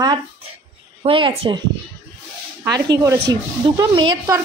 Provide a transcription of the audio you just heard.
ভাত হয়ে গেছে। আর কি করেছি, দুটো মেয়ের তরকারি।